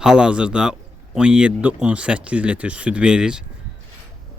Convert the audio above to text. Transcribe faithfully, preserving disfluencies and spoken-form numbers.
Hal-hazırda on yeddi on səkkiz litr süd verir.